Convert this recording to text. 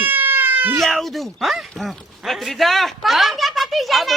હું આવું છું. હા? ભત્રીજા. પતંગ પતી.